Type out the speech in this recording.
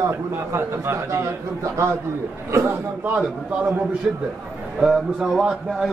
والاستحقاقات التقاعديه. احنا نطالب وبشدة مساواتنا.